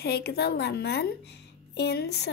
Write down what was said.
Take the lemon in.